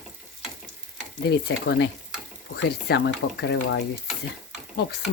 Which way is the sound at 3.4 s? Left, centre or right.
Left.